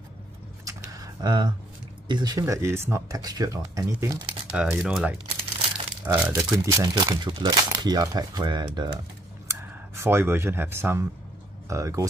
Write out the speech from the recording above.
It's a shame that it's not textured or anything. You know, like the quintessential quintuplets PR pack where the foil version have some gold.